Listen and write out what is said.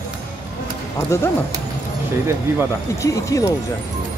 Adada mı? Şeyde, Viva'da. 2 yıl olacak.